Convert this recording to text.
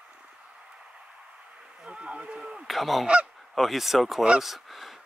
Come on. Oh, he's so close.